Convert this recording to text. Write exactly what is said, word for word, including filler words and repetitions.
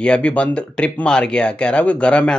ये अभी बंद ट्रिप मार गया, कह रहा है वो गर्म है।